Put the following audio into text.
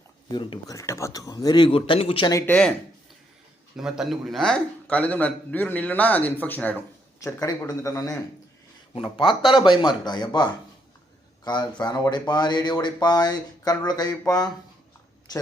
Urine tube கரெக்டாக பார்த்துக்கோ. Very good. தண்ணி குடிச்சா நைட்டு இந்த மாதிரி தண்ணி குடினா காலையில் யூரின் இல்லைன்னா அது இன்ஃபெக்ஷன் ஆகிடும். சரி, கடைக்கு போய்ட்டு வந்துட்டேன் நான். உன்னை பார்த்தாலே பயமாக இருக்குடா. எப்பா ஃபேனை உடைப்பான், ரேடியோ உடைப்பான், கரண்டுள்ள கை வைப்பான். சரி.